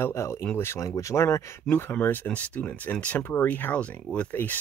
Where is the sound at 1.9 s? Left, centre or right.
Left.